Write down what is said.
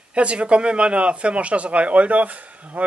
Herzlich willkommen in meiner Firma Schlosserei Oldorf.